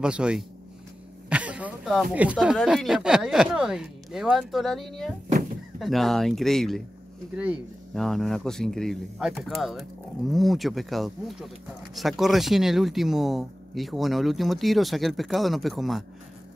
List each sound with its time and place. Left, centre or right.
0.0 s speech: centre